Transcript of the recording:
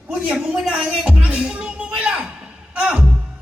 กูเหยียบมึงไม่ได้ไง กูลุงมึงไหมล่ะ อ้าว